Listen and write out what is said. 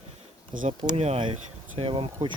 Заповняють. Це я вам хочу.